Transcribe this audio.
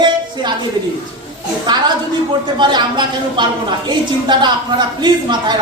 সে আগে বেরিয়েছে। তারা যদি করতে পারে, আমরা কেন পারবো না? এই চিন্তাটা আপনারা প্লিজ মাথায়।